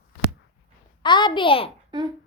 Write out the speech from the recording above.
Abi. Hı.